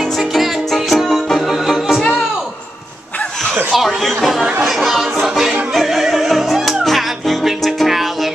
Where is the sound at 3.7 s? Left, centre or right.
Centre.